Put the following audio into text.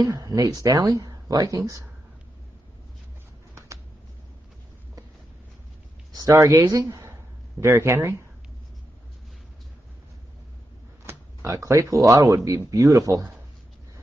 Nate Stanley, Vikings. Stargazing, Derrick Henry. Claypool auto would be beautiful.